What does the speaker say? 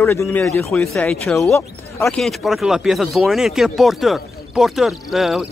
ولا النمرة ديال خويا سعيد تا هو راه كاين تبارك الله بياسات زوينين. كاين porteur.